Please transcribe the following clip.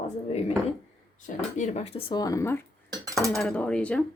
Fazla büyümedi. Şöyle bir başta soğanım var. Bunları doğrayacağım.